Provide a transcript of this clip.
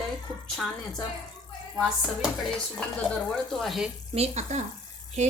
खूप छान याचा वास सगळीकडे सुगंध दरवळतो आहे. मी आता हे.